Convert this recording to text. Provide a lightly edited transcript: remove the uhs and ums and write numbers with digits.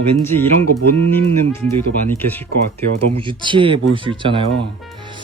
왠지 이런 거 못 입는 분들도 많이 계실 것 같아요. 너무 유치해 보일 수 있잖아요.